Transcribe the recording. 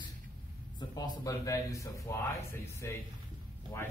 The possible values of y, so you say y.